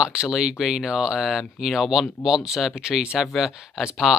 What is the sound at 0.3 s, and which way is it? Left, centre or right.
Speech, centre.